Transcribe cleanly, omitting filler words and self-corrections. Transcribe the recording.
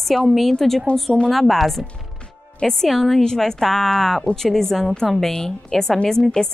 Aumento de consumo na base. Esse ano a gente vai estar utilizando também essa mesma